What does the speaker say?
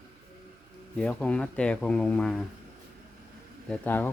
เดี๋ยวคงนัดแต่คงลงมา เดี๋ยวตาก็